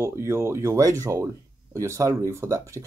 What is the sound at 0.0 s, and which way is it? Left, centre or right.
Speech, right.